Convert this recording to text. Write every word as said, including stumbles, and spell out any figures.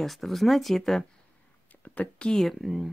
Вы знаете, это такие